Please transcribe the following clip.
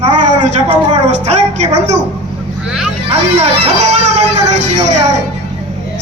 ನಾನು ಜಪ ಮಾಡುವ ಸ್ಥಳಕ್ಕೆ ಬಂದು ನನ್ನ ಜಪವನ್ನು ಭಂಗಗೊಳಿಸಿದವರು ಯಾರು?